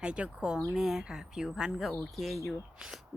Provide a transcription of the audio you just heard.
ให้เจ้าของแน่ค่ะ ผิวพรรณก็โอเคอยู่